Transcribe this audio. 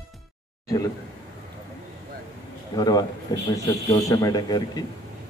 గౌరవ హెడ్మిస్ట్రెస్ గౌసే మేడం గారికి,